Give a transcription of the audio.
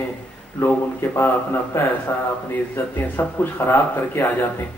लोग उनके पास अपना पैसा, अपनी इज्जतें सब कुछ खराब करके आ जाते हैं।